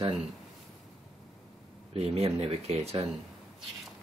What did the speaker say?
Premium Navigation.